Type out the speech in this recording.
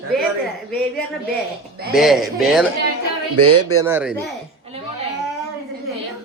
Baby പറഞ്ഞ bay. Bay bay bay ബേന്ന് അറിയില്ലേ?